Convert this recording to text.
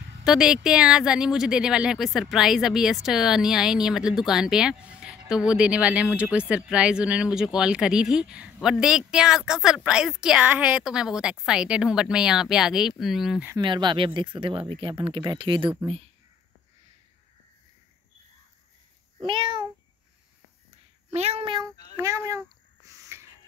तो देखते हैं आज अनी मुझे देने वाले हैं कोई सरप्राइज़। अभी जस्ट अनी आए नहीं है, मतलब दुकान पे हैं, तो वो देने वाले हैं मुझे कोई सरप्राइज़। उन्होंने मुझे कॉल करी थी और देखते हैं आज का सरप्राइज़ क्या है। तो मैं बहुत एक्साइटेड हूँ, बट मैं यहाँ पे आ गई। मैं और भाभी, अब देख सकते हो भाभी क्या बन के बैठी हुई धूप में। म्याऊं म्याऊं म्याऊं म्याऊं म्याऊं।